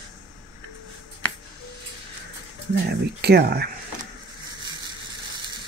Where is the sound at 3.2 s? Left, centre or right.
Right.